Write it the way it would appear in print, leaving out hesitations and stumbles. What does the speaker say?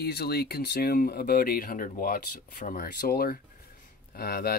Easily consume about 800 watts from our solar. That